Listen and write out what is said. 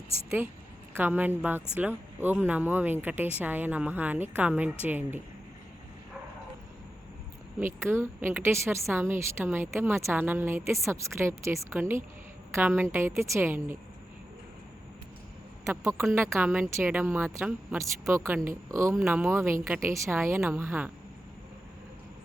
నచ్చితే కామెంట్ బాక్స్లో ఓం నమో వెంకటేశాయ నమః అని కామెంట్ చేయండి. మీకు వెంకటేశ్వర స్వామి ఇష్టమైతే మా ఛానల్ని అయితే సబ్స్క్రైబ్ చేసుకోండి, కామెంట్ అయితే చేయండి. తప్పకుండా కామెంట్ చేయడం మాత్రం మర్చిపోకండి. ఓం నమో వెంకటేశాయ నమః.